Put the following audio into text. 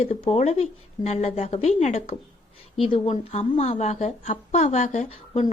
போலவே நல்லதாகவே நடக்கும். இது உன் அம்மாவாக அப்பாவாக உன்